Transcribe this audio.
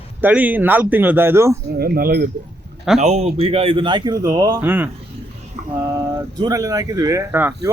ತಳಿ 4 ತಿಂಗಳದ ಇದು? 4. ನಾವು ಈಗ ಇದನ್ನ ಹಾಕಿರೋದು ಜೂನ್ ಅಲ್ಲಿ ಹಾಕಿದ್ವಿ.